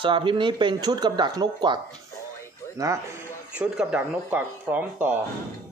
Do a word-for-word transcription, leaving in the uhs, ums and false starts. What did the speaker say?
สำหรับคลิปนี้เป็นชุดกับดักนกกวัก นะ ชุดกับดักนกกวักพร้อมต่อ